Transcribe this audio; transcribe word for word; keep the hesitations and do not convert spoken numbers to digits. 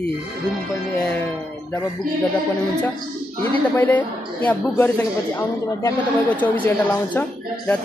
Room पनि डब्बा book गर्दा पनि हुन्छ। यदि तपाईँले त्यहाँ बुक गरिसकेपछि आउनुहुन्छ भने ट्याक्क तपाईँको चौबिस घन्टा लाउँछ र।